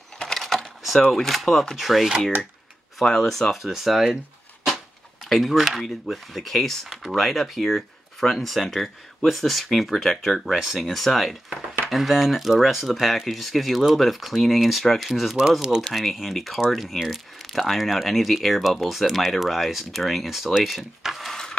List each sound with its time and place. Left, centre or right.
0.2 s a sound: centre
1.1 s speech: centre
5.3 s speech: centre
10.5 s speech: centre
15.6 s speech: centre
15.9 s speech: centre